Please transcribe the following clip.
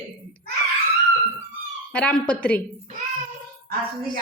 रामपत्री. असू दे.